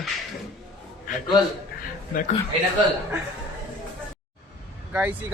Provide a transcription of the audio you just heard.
Nakul. Nakul. Nakul. Guys, ಈಗ.